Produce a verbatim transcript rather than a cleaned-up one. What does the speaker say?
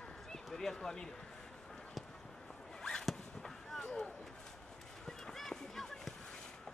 Restul la mine.